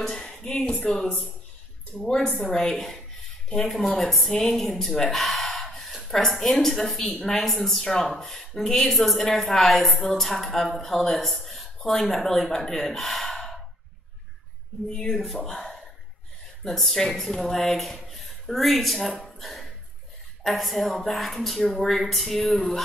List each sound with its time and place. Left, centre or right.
0.0 s speech: centre
1.9 s speech: centre
5.1 s a sound: centre
6.0 s speech: centre
14.9 s speech: centre
15.4 s speech: centre
19.2 s a sound: centre
20.4 s speech: centre
22.5 s speech: centre